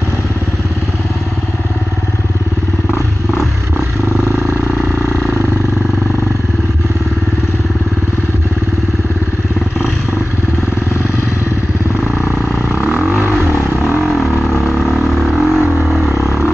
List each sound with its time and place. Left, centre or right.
12.3 s vehicle: right
12.8 s vehicle: right
14.9 s vehicle: centre